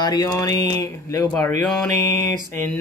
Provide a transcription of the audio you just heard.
Baryonyx, Lego Baryonyx, and